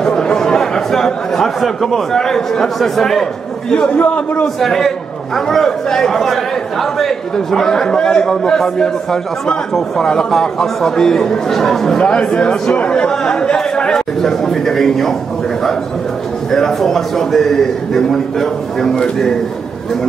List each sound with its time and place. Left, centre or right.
0.0 s chatter: centre
2.1 s a man's voice: centre
3.9 s a man's voice: left
4.6 s a man's voice: centre
12.0 s a man's voice: centre
16.5 s a man's voice: centre